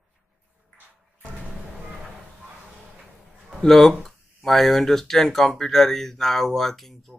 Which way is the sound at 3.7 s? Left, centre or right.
Centre.